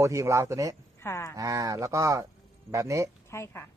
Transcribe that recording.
ทีของเราตัวนี้ ค่ะ แล้วก็แบบนี้ ใช่ค่ะ